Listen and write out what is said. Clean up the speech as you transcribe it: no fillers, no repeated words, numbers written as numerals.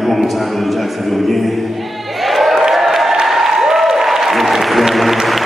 Home title in Jacksonville again. Florida.